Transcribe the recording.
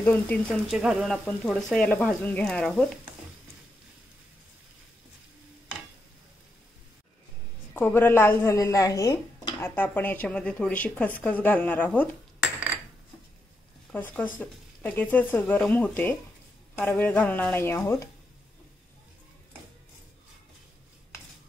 2-3 चमचे घालून आपण थोडंसं याला भाजून घेणार आहोत. खोबरं लाल झालेलं आहे. आता आपण याच्यामध्ये थोडीशी खसखस घालणार आहोत. खसखस लगेचच गरम होते, फार वेळ घालणार नाही आहोत.